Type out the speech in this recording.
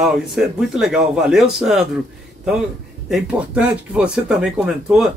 Isso é muito legal. Valeu, Sandro. Então, é importante que você também comentou.